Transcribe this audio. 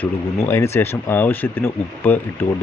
കൊടുക്കുന്നു. അതിനുശേഷം ആവശ്യത്തിന് ഉപ്പ് ഇട്ട് കൊടുക്കുന്നു.